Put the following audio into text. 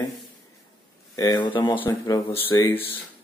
Eu vou estar mostrando aqui para vocês.